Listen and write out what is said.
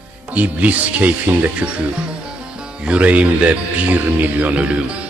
İblis keyfinde küfür, yüreğimde 1 milyon ölüm.